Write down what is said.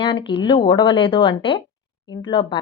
సమయానికి ఇల్లు ఊడవలేదు అంటే ఇంట్లో.